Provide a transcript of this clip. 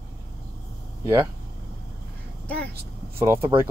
Yeah? Foot off the brake.